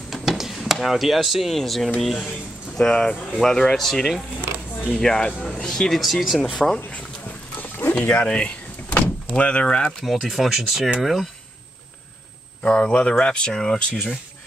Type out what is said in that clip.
Now the SE is going to be the leatherette seating. You got heated seats in the front. You got a leather wrapped multifunction steering wheel, or leather wrapped steering wheel, excuse me.